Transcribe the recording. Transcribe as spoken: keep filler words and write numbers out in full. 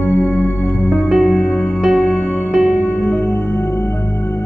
(no speech)